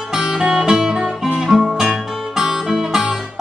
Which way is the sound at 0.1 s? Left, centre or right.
Centre.